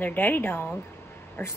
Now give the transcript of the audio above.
Their daddy dog or